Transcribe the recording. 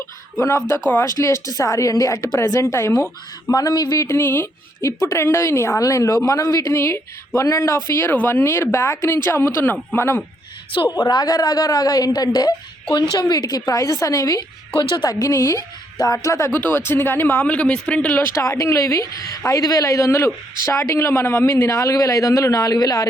One of the costliest sari అండి at present time. మనం వీటిని ఇప్పుడు ట్రెండ్ అయినాయి ఆన్లైన్లో. మనం వీటిని 1.5 year, one year back నుంచి అమ్ముతున్నాం మనం. సో రాగా రాగా రాగా ఏంటంటే కొంచెం వీటికి ప్రైజెస్ అనేవి కొంచెం తగ్గినాయి. అట్లా తగ్గుతూ వచ్చింది. కానీ మామూలుగా మిస్ప్రింట్లో స్టార్టింగ్లో ఇవి 5500 స్టార్టింగ్లో మనం అమ్మింది, 4500, 4000 ఆ.